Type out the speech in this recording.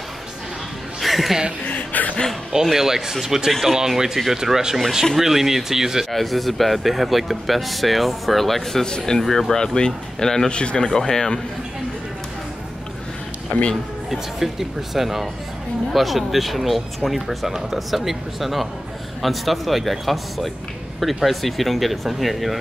Okay. Only Alexis would take the long way to go to the restroom when she really needed to use it. Guys, this is bad. They have like the best sale for Alexis in Vera Bradley, and I know she's gonna go ham. I mean, it's 50% off, plus additional 20% off. That's 70% off on stuff like that costs like pretty pricey if you don't get it from here, you know what